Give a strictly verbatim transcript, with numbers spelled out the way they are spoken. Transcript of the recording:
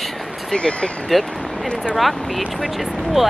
To take a quick dip. And it's a rock beach, which is cool.